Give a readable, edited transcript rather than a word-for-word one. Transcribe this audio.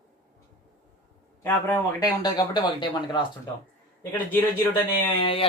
వ్యాపారం ఒకటే ఉంటుంది కాబట్టి ఒకటే మనకి రాస్తుంటాం. ఇక్కడ 0 0 అనే.